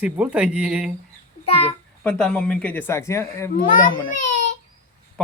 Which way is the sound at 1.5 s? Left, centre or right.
Left.